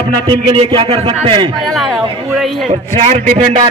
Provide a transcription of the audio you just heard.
अपना टीम के लिए क्या कर सकते हैं। और 4 डिफेंडर।